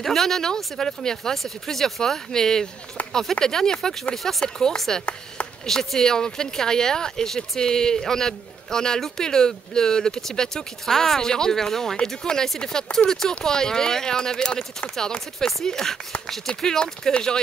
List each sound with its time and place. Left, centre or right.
0.0 s speech: centre